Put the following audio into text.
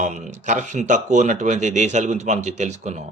Corruption తక్కువ ఉన్నటువంటి దేశాల గురించి మనం తెలుసుకున్నాం.